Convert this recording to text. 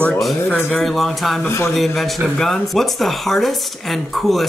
Worked for a very long time before the invention of guns. What's the hardest and coolest